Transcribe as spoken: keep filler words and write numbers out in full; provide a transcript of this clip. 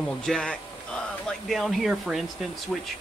Jack, uh, like down here for instance, which